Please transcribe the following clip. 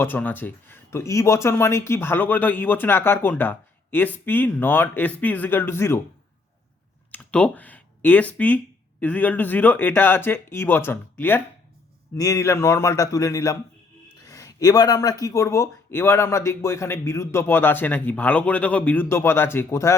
বচন আছে। তো ই বচন মানে কি? ভালো করে দেখো, ই বচন আকার কোনটা? SP not SP is equal to 0। তো SP is equal to 0, এটা আছে ই বচন। ক্লিয়ার? নিয়ে নিলাম, নর্মালটা তুলে নিলাম। এবার আমরা কি করব? এবার আমরা দেখব এখানে বিরুদ্ধ পদ আছে নাকি। ভালো করে দেখো, বিরুদ্ধ পদ আছে কোথায়?